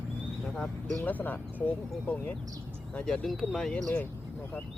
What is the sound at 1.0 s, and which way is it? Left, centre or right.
Speech, left.